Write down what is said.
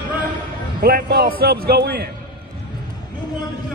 Black ball subs go in.